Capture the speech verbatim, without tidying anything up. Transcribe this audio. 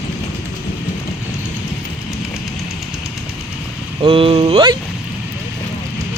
เอ้ย